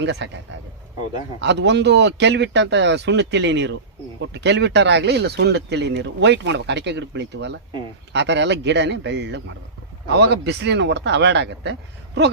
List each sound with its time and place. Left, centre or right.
0.0 s speech: right